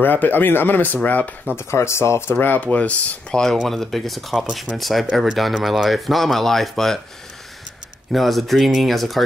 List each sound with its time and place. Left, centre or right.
0.0 s speech: left
1.6 s speech: left
2.3 s speech: left
3.6 s speech: centre
8.1 s speech: centre